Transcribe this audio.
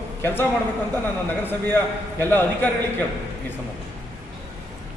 ಕೆಲಸ ಮಾಡಬೇಕು ಅಂತ ನಾನು ನಗರಸಭೆಯ ಎಲ್ಲ ಅಧಿಕಾರಿಗಳಿಗೆ ಕೇಳ್ತೀನಿ ಈ ಸಂದರ್ಭ.